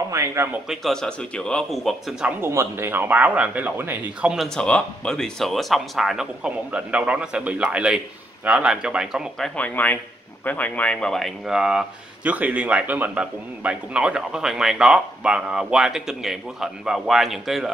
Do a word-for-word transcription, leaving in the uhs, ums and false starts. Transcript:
Mang ra một cái cơ sở sửa chữa ở khu vực sinh sống của mình thì họ báo rằng cái lỗi này thì không nên sửa, bởi vì sửa xong xài nó cũng không ổn định, đâu đó nó sẽ bị lại liền. Đó làm cho bạn có một cái hoang mang, một cái hoang mang và bạn uh, trước khi liên lạc với mình bạn cũng bạn cũng nói rõ cái hoang mang đó, và qua cái kinh nghiệm của Thịnh và qua những cái.